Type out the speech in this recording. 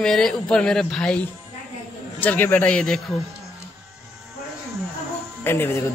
मेरे ऊपर मेरे भाई चढ़ के बैठा, ये देखो। एंड देखो।